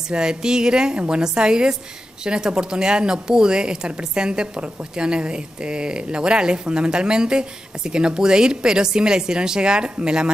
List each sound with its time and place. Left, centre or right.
0.1 s a woman's voice: centre